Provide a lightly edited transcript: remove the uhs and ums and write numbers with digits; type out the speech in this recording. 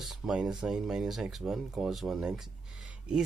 Minus sign minus x1 cos 1x is.